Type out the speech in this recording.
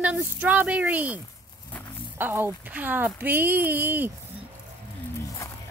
On the strawberry. Oh, Poppy.